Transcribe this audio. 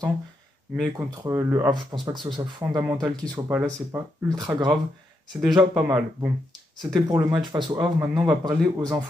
Mais contre le Havre, je pense pas que ce soit fondamental qu'il soit pas là, c'est pas ultra grave. C'est déjà pas mal. Bon, c'était pour le match face au Havre. Maintenant, on va parler aux infos.